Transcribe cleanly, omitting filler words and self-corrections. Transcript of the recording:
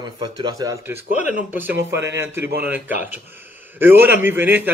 Il fatturato di altre squadre, non possiamo fare niente di buono nel calcio. E ora mi venite